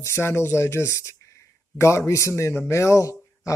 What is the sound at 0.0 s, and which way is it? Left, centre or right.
Speech, left.